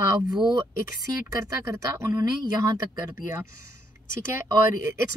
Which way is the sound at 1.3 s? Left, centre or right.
Right.